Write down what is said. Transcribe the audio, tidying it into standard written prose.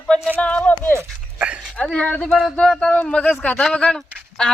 સરપંચને ના આલો બે. આજે હેડતી પર તો તારો મગજ ખાધા વગર.